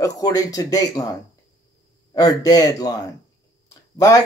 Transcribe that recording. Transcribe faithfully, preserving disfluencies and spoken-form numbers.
According to Dateline, or Deadline.